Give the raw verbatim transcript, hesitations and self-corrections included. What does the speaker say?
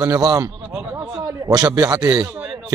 النظام وشبيحته.